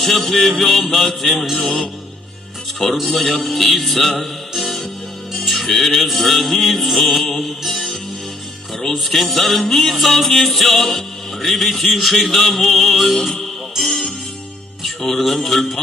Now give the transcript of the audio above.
Плывем над землей, скорбная птица через границу к русским зарницам несет ребятишек домой. Черным тюльпаном.